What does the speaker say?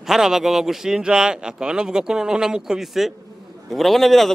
Hari abagabo bagushinja, akaba anavuga ko noneho namukubise, urabona biraza.